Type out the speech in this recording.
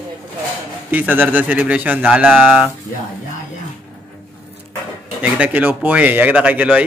30,000चा celebration झाला. या या या. एकदा केलो पोहे, एकदा काय केलो आई?